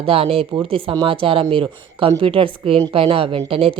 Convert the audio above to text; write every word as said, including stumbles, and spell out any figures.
అనే పూర్తి సమాచారం మీరు కంప్యూటర్ స్క్రీన్ పైన వెంటనే.